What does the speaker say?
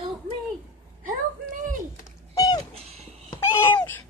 Help me! Help me!